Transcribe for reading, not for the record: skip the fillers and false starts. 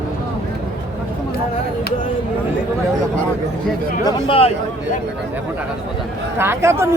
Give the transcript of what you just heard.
টাকা তো।